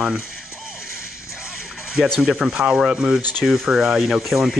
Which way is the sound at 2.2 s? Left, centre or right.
Centre.